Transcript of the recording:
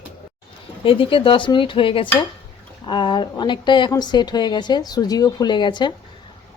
এদিকে 10 মিনিট হয়ে গেছে আর অনেকটাই এখন সেট হয়ে গেছে, সুজিও ফুলে গেছে।